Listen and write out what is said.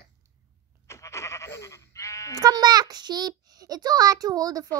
Come back, sheep. It's so hard to hold the phone.